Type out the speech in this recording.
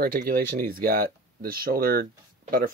Articulation, he's got the shoulder butterfly.